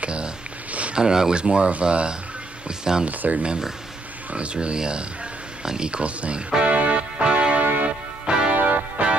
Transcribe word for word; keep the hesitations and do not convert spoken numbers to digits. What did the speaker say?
Uh, I don't know, it was more of a, we found the third member. It was really uh, an equal thing.